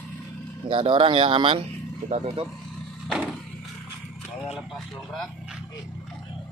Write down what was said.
Nggak ada orang ya, aman. Kita tutup. Saya lepas dongkrak.